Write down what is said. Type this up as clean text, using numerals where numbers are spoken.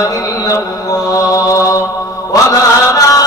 إلا الله ولا.